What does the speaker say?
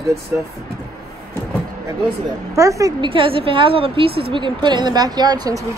Good stuff that goes to that. Perfect, because if it has all the pieces, we can put it in the backyard since we